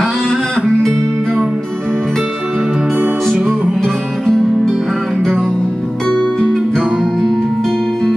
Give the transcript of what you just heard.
I'm gone, so long, I'm gone, gone.